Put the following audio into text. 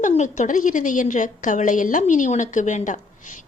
துன்பங்கள் தொடர்கிறது என்ற கவலையெல்லாம் இனி உனக்கு வேண்டாம்.